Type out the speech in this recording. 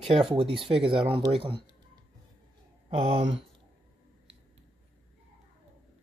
Careful with these figures, I don't break them.